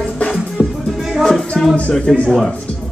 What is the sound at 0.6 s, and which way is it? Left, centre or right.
Music, centre.